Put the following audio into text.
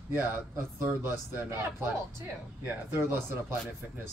Yeah, a third less than They had a pool too. Yeah, a third less than a Planet Fitness.